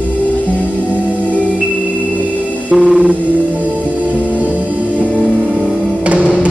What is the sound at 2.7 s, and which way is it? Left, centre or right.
Music, centre.